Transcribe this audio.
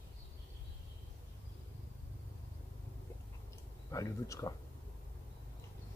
Heidewitzka.